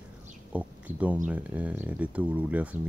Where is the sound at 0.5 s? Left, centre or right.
Centre.